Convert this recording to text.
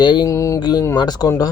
Shaving giving ಮಾಡಿಸ್ಕೊಂಡು.